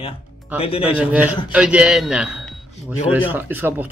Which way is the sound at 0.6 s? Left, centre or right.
Centre.